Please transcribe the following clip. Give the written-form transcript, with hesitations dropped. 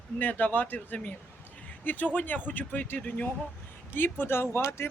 Не давати взамін. І сьогодні я хочу прийти до нього і подарувати.